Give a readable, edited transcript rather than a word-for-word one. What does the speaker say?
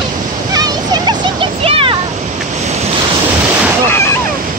Ay, şaka.